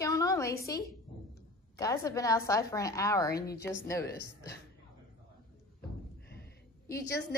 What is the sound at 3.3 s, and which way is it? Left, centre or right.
A woman's voice, left.